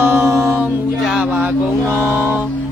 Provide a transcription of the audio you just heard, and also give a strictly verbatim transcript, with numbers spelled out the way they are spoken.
မူကြပါကုန်လော။